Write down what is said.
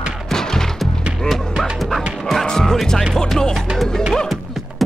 Katzenpolizei, Pfoten hoch!